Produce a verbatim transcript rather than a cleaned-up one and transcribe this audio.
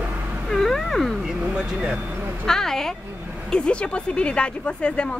Hum. E numa de neto. Ah, é? Existe a possibilidade de vocês demonstrarem?